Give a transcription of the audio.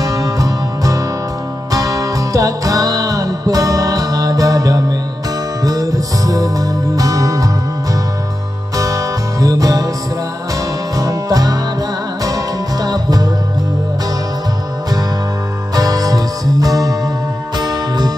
Takkan pernah ada damai bersenandung. Kemesraan antara kita berdua sesungguhnya.